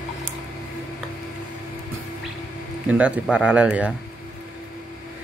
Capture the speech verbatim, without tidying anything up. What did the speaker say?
Ini tadi paralel ya.